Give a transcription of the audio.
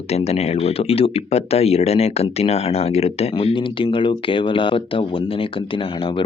ಅಂತಾನೆ ಹೇಳ್ಬೋದು. ಇದು 22ನೇ ಕಂತಿನ ಹಣ ಆಗಿರುತ್ತೆ. ಮುಂದಿನ ತಿಂಗಳು ಕೇವಲ 21ನೇ ಕಂತಿನ ಹಣ.